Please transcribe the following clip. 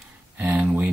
And we